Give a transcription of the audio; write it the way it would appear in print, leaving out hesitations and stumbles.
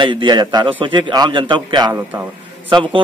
दिया जाता है। तो सोचिए कि आम जनता को क्या हाल होता होगा। सबको।